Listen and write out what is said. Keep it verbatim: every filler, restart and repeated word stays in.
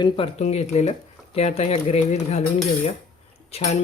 परतून घेतलेलं ते आता ह्या ग्रेव्हीत घालून घेऊया. छान.